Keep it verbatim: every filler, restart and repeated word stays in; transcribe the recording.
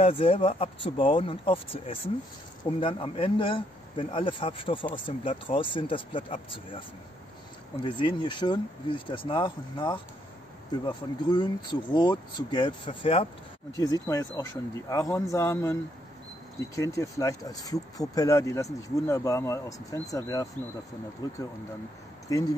Selber abzubauen und aufzuessen, um dann am Ende, wenn alle Farbstoffe aus dem Blatt raus sind, das Blatt abzuwerfen. Und wir sehen hier schön, wie sich das nach und nach über von grün zu rot zu gelb verfärbt. Und hier sieht man jetzt auch schon die Ahornsamen. Die kennt ihr vielleicht als Flugpropeller. Die lassen sich wunderbar mal aus dem Fenster werfen oder von der Brücke und dann drehen die.